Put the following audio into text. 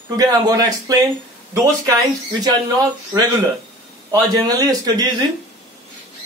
Today I'm going to explain those kinds which are not regular or generally studied in.